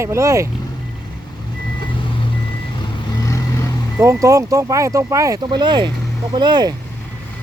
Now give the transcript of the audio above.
ไปเลย ตรงตรงตรงไปตรงไปตรงไปเลย ตรงไปเลย